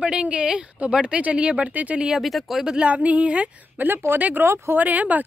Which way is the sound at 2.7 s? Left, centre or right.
Right.